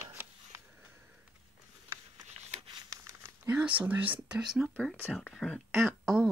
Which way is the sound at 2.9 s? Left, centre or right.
Right.